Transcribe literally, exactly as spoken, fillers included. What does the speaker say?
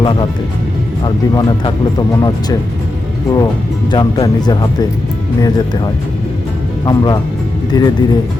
আল্লাহর হাতে। আর বিমানে থাকলে তো মনে হচ্ছে পুরো যানটা নিজের হাতে নিয়ে যেতে হয়। আমরা ধীরে ধীরে।